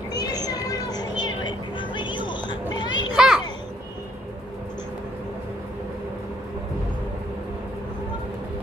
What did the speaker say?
There is someone over here with you, behind you. হ্যাঁ।